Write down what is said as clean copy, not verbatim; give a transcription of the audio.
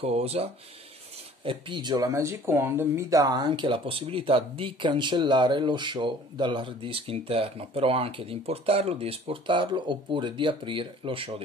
Cosa e pigio la Magic Wand, mi dà anche la possibilità di cancellare lo show dall'hard disk interno, però anche di importarlo, di esportarlo oppure di aprire lo show.